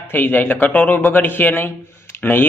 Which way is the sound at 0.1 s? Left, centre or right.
Left.